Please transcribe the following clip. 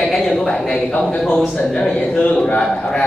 Cá nhân của bạn này thì có một cái potion rất là dễ thương. Rồi Bảo ra.